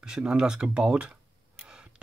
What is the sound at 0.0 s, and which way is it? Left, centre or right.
Speech, centre.